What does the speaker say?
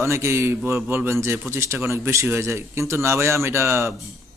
অনেকেই বলবেন যে 25 টাকা অনেক বেশি হয়ে যায়, কিন্তু না ভাইয়া, আমি এটা